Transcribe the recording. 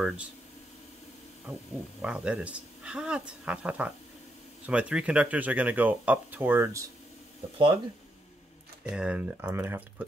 Oh, ooh, wow, that is hot, hot, hot, hot. So my three conductors are going to go up towards the plug, and I'm going to have to put